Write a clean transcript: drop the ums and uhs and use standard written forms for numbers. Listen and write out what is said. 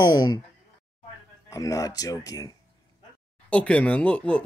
I'm not joking. Okay, man, look.